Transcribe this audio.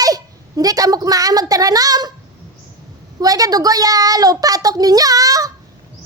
Indi kamo kamaan magtaranom. Way gadugo ya lupa tok ninyo.